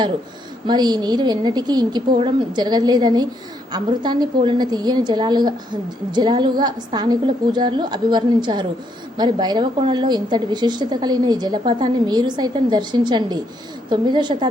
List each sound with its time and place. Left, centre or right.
0.7 s a woman's voice: centre